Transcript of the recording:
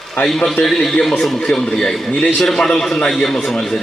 57-ൽ EMS മുഖ്യമന്ത്രിയായി. നീലേശ്വരം മണ്ഡലത്തിൽ നിന്ന് EMS മത്സരിച്ചു.